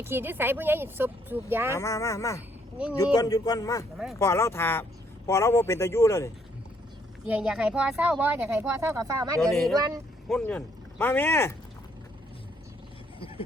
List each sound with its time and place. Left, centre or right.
0.0 s speech: centre
1.7 s a man's voice: centre
3.9 s speech: centre
4.2 s a man's voice: centre
7.3 s speech: centre
9.4 s speech: centre
9.7 s speech: centre
10.2 s a man's voice: centre
13.1 s a sound: left